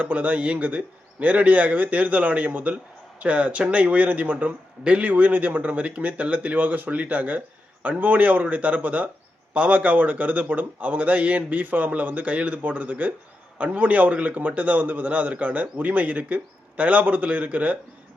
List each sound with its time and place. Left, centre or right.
0.0 s speech: right